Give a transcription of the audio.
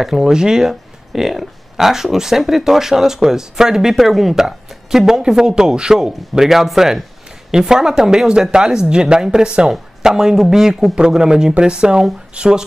Tecnologia e sempre estou achando as coisas. Fred B pergunta: que bom que voltou, show! Obrigado, Fred. Informa também os detalhes da impressão, tamanho do bico, programa de impressão, suas